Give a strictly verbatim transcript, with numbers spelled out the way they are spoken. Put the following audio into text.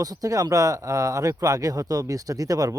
বছর থেকে আমরা আরও একটু আগে হয়তো বীজটা দিতে পারবো।